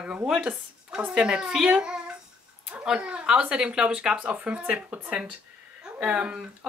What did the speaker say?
Geholt. Das kostet ja nicht viel. Und außerdem, glaube ich, gab es auch 15%